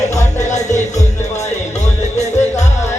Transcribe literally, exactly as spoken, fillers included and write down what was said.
पाटलाची सुनबाई बोलतेस काय?